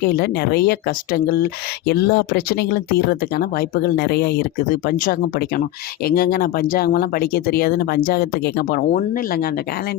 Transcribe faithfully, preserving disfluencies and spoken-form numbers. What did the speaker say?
நிறைய கஷ்டங்கள், எல்லா பிரச்சனைகளும் தீர்றதுக்கான வாய்ப்புகள் நிறையா இருக்குது. பஞ்சாங்கம் படிக்கணும். எங்கெங்க நான் பஞ்சாங்கமெல்லாம் படிக்க தெரியாதுன்னு பஞ்சாங்கத்துக்கு எங்கே போகணும்? ஒன்றும் இல்லைங்க, அந்த கேலண்டர்.